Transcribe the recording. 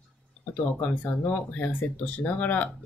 あとはおかみさんのヘアセットしながら。